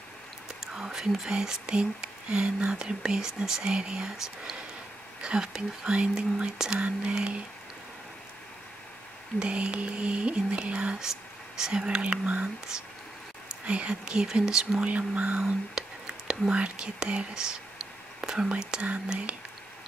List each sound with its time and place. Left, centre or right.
0.7 s speech: centre; by 7.4 s right
9.4 s speech: right
11.0 s speech: centre; by 12.4 s right
13.7 s speech: right
14.2 s speech: centre
14.8 s speech: right
15.4 s whispering: centre
16.5 s speech: right